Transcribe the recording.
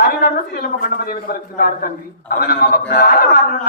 అని నన్ను శ్రీలమ్మ కొండమ్మ దేవిని పలుకుతున్నారు తండ్రి. అవునమ్మా భక్తురాలా. మాటలు.